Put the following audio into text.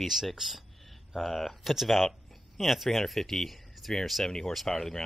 V6. Puts about 350, 370 horsepower to the ground.